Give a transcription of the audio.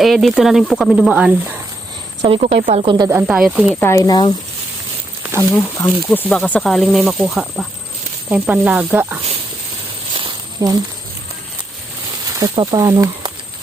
Eh, dito na rin po kami dumaan. Sabi ko kay Falcon, dadaan tayo, tingi tayo ng ano, kanggus. Baka sakaling may makuha pa tayong panlaga. Yan. Kahit pa paano.